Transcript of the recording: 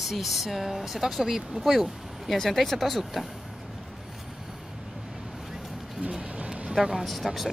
Siis see takso viib mu koju ja see on täitsa tasuta. Nii, taga on siis takso.